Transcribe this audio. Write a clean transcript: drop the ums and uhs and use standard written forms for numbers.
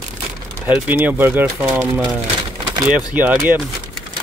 Jalapeno burger from KFC आ गया।